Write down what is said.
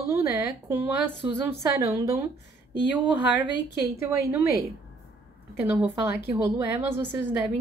Né, com a Susan Sarandon e o Harvey Keitel aí no meio. Que eu não vou falar que rolo é, mas vocês devem